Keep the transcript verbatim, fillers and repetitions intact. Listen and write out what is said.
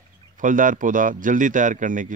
फलदार पौधा जल्दी तैयार करने के।